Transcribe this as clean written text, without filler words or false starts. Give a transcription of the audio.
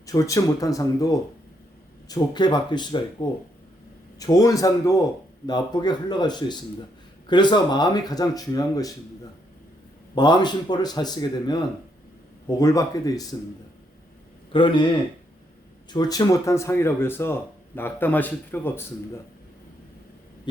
좋지 못한 상도 좋게 바뀔 수가 있고 좋은 상도 나쁘게 흘러갈 수 있습니다. 그래서 마음이 가장 중요한 것입니다. 마음 심보를 잘 쓰게 되면 복을 받게 되어 있습니다. 그러니 좋지 못한 상이라고 해서 낙담하실 필요가 없습니다.